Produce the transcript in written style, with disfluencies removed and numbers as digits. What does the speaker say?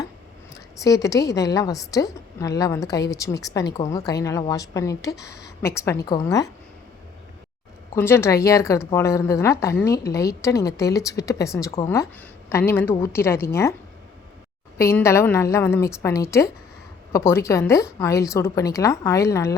சேர்த்துட்டு இதெல்லாம் ஃபஸ்ட்டு நல்லா வந்து கை வச்சு மிக்ஸ் பண்ணிக்கோங்க. கை நல்லா வாஷ் பண்ணிவிட்டு மிக்ஸ் பண்ணிக்கோங்க. கொஞ்சம் ட்ரையாக இருக்கிறது போல் இருந்ததுன்னா தண்ணி லைட்டாக நீங்கள் தெளித்து விட்டு பிசைஞ்சுக்கோங்க. தண்ணி வந்து ஊற்றிடாதீங்க. இப்போ இந்த அளவு நல்லா வந்து மிக்ஸ் பண்ணிவிட்டு இப்போ பொரிக்க வந்து ஆயில் சூடு பண்ணிக்கலாம். ஆயில் நல்லா